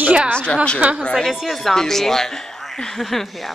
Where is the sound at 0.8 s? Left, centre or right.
Right.